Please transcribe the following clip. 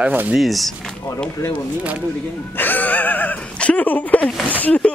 On these. Oh, don't play with me. I'll do it again. Chill, man, chill.